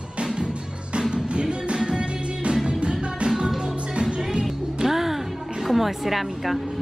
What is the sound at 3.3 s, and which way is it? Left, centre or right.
Music, centre.